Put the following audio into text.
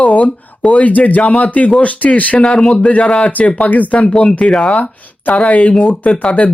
ওই যে জামাতি গোষ্ঠী সেনার মধ্যে যারা আছে পাকিস্তানপন্থীরা, তারা এই মুহূর্তে তাদের